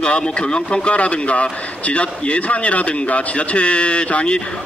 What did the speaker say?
뭐 경영평가라든가 예산이라든가 지자체장이